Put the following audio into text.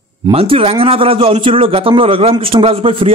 మంత్రి రంగనాథరాజు అనుచరులు గతంలో రఘురామకృష్ణరాజుపై ఫిర్యాదు.